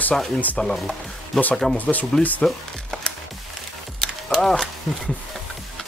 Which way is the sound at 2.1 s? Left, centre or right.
Centre.